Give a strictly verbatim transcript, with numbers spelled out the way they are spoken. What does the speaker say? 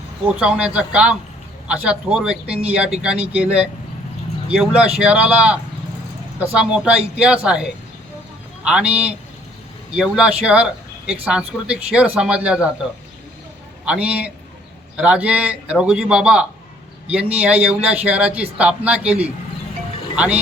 पोचवण्याचं काम अशा थोर व्यक्तींनी या ठिकाणी केलं आहे. येवला शहराला तसा मोठा इतिहास आहे आणि येवला शहर एक सांस्कृतिक शहर समजलं जातं आणि राजे रघुजी बाबा यांनी ह्या येवला शहराची स्थापना केली आणि.